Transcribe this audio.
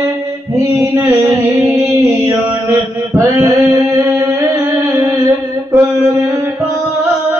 ही नहीं उन पर कुर्बान।